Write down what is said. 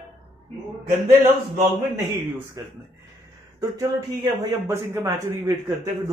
गंदे लफ्ज ब्लॉग में नहीं यूज करने। तो चलो ठीक है भाई, अब बस इनका मैच होने की वेट करते हैं, फिर।